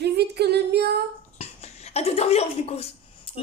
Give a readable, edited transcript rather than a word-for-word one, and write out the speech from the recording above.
Plus vite que le mien. Attends, attends, viens, on fait une course.